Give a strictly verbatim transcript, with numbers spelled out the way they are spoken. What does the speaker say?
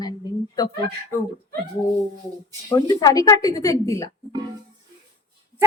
ಎಂತ ಫೊಟ್ಟು! ಓ, ಒಂದು ಸರಿ ಕಟ್ಟಿದ್ದು ತೆಗ್ದಿಲ್ಲ.